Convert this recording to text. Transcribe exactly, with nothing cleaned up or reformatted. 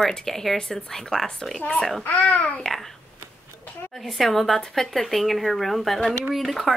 For it to get here since like last week, so yeah. Okay, so I'm about to put the thing in her room, but let me read the card.